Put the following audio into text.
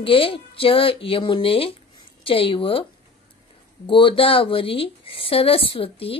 च यमुने चैव गोदावरी सरस्वती.